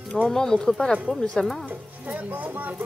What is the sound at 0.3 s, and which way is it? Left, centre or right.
Speech, centre.